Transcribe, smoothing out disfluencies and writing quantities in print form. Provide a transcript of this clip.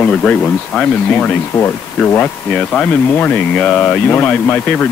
One of the great ones. I'm in mourning. Four. You're what? Yes, I'm in mourning. You know, my favorite